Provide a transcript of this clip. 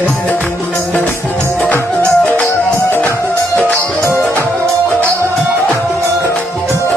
(no speech)